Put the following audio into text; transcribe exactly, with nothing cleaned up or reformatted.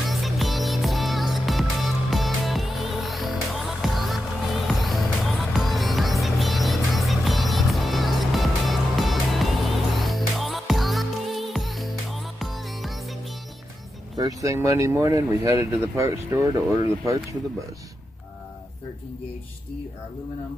First thing Monday morning, we headed to the parts store to order the parts for the bus. Uh, thirteen gauge steel or aluminum.